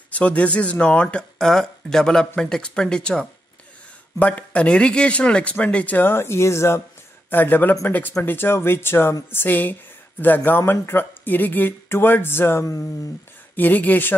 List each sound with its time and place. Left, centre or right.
0.1 s speech: left
5.9 s speech: left
7.2 s speech: left
13.6 s speech: left